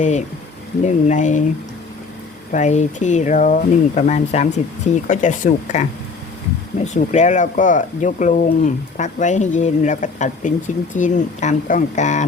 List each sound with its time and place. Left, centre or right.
0.0 s speech: left
2.5 s speech: left